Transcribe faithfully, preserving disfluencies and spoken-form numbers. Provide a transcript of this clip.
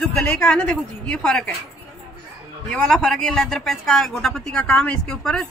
जो गले का है ना देखो जी, ये फर्क है, ये वाला फर्क है, लेदर पैच का गोटापत्ती का काम है इसके ऊपर।